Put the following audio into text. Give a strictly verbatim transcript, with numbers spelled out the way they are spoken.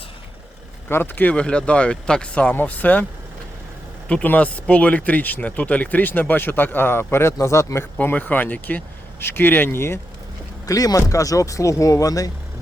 Картки виглядають так само все. Тут у нас полуелектричне, тут електричне, бачу, так, а перед-назад мех- по механіки, шкіряні. Клімат, каже, обслугований.